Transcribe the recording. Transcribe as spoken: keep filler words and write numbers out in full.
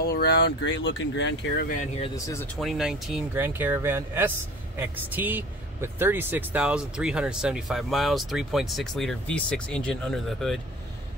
All around great looking Grand Caravan here. This is a twenty nineteen Grand Caravan S X T with thirty-six thousand three hundred seventy-five miles, three point six liter V six engine under the hood.